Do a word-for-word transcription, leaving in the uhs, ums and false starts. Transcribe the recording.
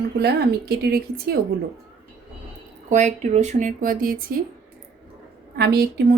গুলো আমি কেটে রেখেছি ওগুলো। কয়েকটি রসুনের কোয়া দিয়েছি। আমি একটি।